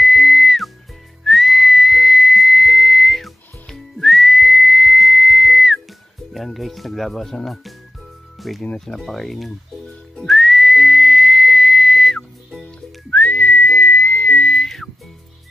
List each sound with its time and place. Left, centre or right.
0.0 s music: centre
1.2 s whistling: centre
6.3 s music: centre
8.4 s speech: centre
10.2 s whistling: centre
12.6 s whistling: left